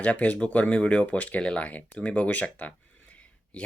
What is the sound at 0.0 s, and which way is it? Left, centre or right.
Speech, left.